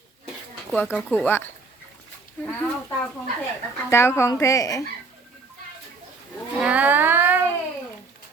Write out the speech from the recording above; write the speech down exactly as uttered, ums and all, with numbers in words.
ขัวกับขัว เอาเตาของแท้กับของ เตาของเท อ้าว